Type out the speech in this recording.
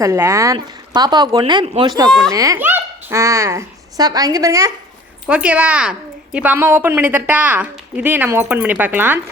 பாப்பாவுக்கு ஒன்று, மோஷிதாவுக்கு ஒன்று. அங்கே பாருங்க. ஓகேவா? இப்போ அம்மா ஓப்பன் பண்ணி தரட்டா? இதையும் நம்ம ஓப்பன் பண்ணி பார்க்கலாம்.